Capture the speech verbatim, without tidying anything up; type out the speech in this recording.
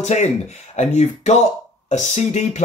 In, and you've got a C D player.